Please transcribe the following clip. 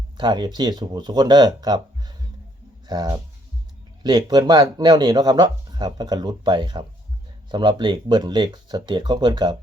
ทาง FC สุผู้สุคนเด้อครับ ครับ เลขเพิ่นมาแนวนี้เนาะครับเนาะครับมันก็หลุดไปครับ สำหรับเลขเบิ้ลเลขสเตทของเพิ่นกับ